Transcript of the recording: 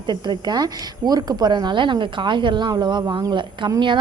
இருக்கேன். ஊருக்கு போகிறதுனால நாங்கள் காய்கறிலாம் அவ்வளோவா வாங்கலை, கம்மியாக தான்.